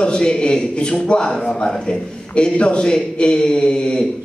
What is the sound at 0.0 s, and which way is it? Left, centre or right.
A man's voice, left.